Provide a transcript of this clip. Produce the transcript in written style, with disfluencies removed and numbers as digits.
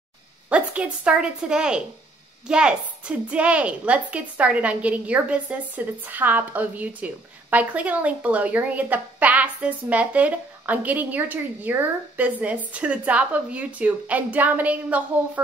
Let's get started today. Yes, today, let's get started on getting your business to the top of YouTube. By clicking the link below, you're gonna get the fastest method on getting your business to the top of YouTube and dominating the whole